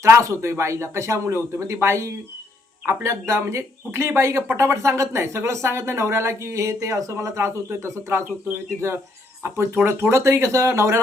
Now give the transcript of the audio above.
त्रास होतोय बाईला, कशामुळे होतोय. मग ती बाई आपल्या म्हणजे कुठलीही बाई पटापट सांगत नाही, सगळंच सांगत नाही नवऱ्याला की हे ते असं मला त्रास होतोय, तसं त्रास होतोय. ते आपण थोडं थोडं तरी कसं नवऱ्याला.